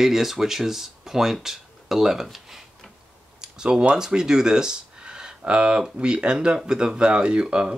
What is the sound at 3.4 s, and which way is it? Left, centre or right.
Speech, centre.